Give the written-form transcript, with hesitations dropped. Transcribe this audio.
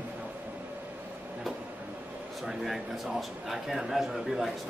California. Thank you very much. Sergeant Yang, that's awesome. I can't imagine what it'd be like.